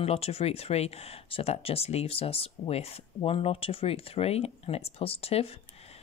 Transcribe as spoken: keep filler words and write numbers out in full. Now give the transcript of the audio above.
Lot of root three, so that just leaves us with one lot of root three, and it's positive.